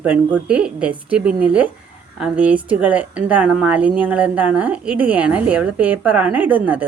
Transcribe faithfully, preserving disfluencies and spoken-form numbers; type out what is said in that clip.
പെൺകുട്ടി ഡസ്റ്റ്ബിന്നിൽ വേസ്റ്റുകൾ എന്താണ്, മാലിന്യങ്ങൾ എന്താണ് ഇടുകയാണ് അല്ലേ? അവൾ പേപ്പറാണ് ഇടുന്നത്.